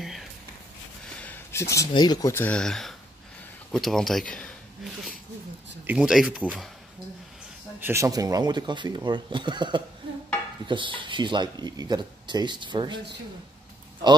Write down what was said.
Dus dit is een hele korte, korte one take. Ik moet even proeven. Is there something wrong with the coffee? Or because she's like, you gotta taste first.